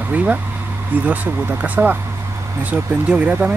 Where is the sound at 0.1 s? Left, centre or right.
Right.